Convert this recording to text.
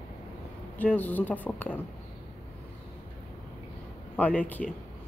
Jesus, não tá focando. Olha aqui.